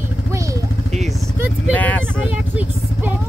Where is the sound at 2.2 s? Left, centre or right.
Centre.